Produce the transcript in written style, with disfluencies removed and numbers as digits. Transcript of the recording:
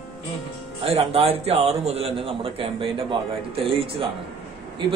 അത് 2006 മുതൽ തന്നെ നമ്മുടെ ക്യാമ്പയിന്റെ ഭാഗമായിട്ട് തെളിയിച്ചതാണ്. ഇപ്പൊ.